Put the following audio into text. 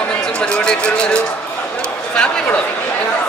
പരിപാടിയൊക്കെയുള്ള ഒരു ഫാമിലി പടം.